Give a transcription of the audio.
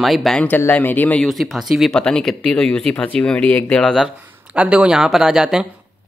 माई band चल रहा है मेरी में यूसी फंसी हुई पता नहीं कितनी, तो यूसी फंसी हुई मेरी 1-1.5 हज़ार। अब देखो यहाँ पर आ जाते हैं।